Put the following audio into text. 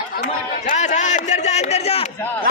જા જા, અંદર જા, અંદર જા.